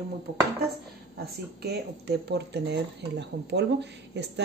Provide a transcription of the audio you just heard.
Muy poquitas, así que opté por tener el ajo en polvo.